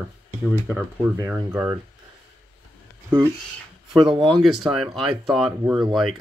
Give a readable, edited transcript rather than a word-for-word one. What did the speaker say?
Here we've got our poor Varanguard, who for the longest time I thought were like